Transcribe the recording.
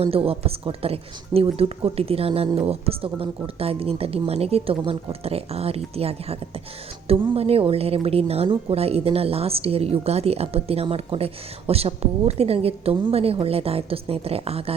ಒಂದು ವಾಪಸ್ ಕೊಡ್ತಾರೆ. ನೀವು ದುಡ್ಡು ಕೊಟ್ಟಿದ್ದೀರಾ, ನಾನು ವಾಪಸ್ ತೊಗೊಂಬಂದು ಕೊಡ್ತಾ ಇದ್ದೀನಿ ಅಂತ ನಿಮ್ಮ ಮನೆಗೆ ತೊಗೊಂಬಂದು ಕೊಡ್ತಾರೆ. ಆ ರೀತಿಯಾಗಿ ಆಗುತ್ತೆ. ತುಂಬಾ ಒಳ್ಳೆ ರೆಮಿಡಿ. ನಾನು ಕೂಡ ಇದನ್ನು ಲಾಸ್ಟ್ ಇಯರ್ ಯುಗಾದಿ ಹಬ್ಬದ ದಿನ ಮಾಡಿಕೊಂಡೆ. ವರ್ಷ ಪೂರ್ತಿ ನನಗೆ ತುಂಬಾ ಒಳ್ಳೆಯದಾಯಿತು ಸ್ನೇಹಿತರೆ. ಹಾಗಾಗಿ.